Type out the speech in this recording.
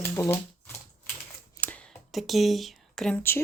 Було. Такий крем-чіз.